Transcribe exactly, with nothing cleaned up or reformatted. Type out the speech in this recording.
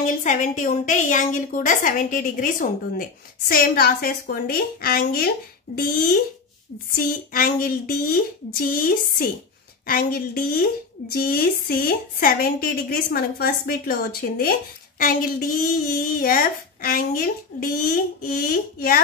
Angle seventy ఉంటే ఈ angle కూడా సెవెంటీ డిగ్రీస్ ఉంటుంది. Same రాసేసుకోండి. Angle D G angle D G C angle D G C seventy degrees మనకు first బిట్లో వచ్చింది. Angle D E F angle D E F.